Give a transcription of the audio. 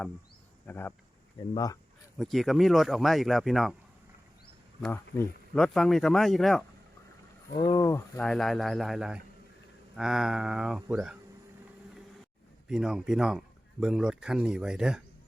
นะครับ เห็นบ่เมื่อกี้ก็มีรถออกมาอีกแล้วพี่น้อง เนาะนี่รถฟังนี่ก็มาอีกแล้ว โอ้ลายลายลายลายลาย อ้าวพูดอ่ะ พี่น้องพี่น้องเบิ่งรถคันนี้ไว้เด้อ